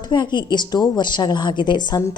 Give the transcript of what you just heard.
ಮದುವೆಯಾಗಿ ಎಷ್ಟೋ ವರ್ಷಗಳಾಗಿದೆ. ಸಂತಾನ.